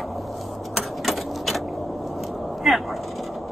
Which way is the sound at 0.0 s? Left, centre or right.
Centre.